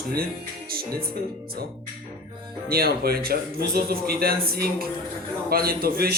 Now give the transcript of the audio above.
Sznycel? Co? Nie mam pojęcia. Dwuzłotówki dancing. Panie to.